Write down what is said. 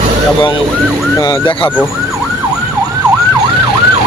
এবং দেখাবো।